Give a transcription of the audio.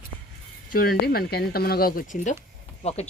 చూడండి మనకి ఎంత మునగాకు వచ్చిందో. ఒక.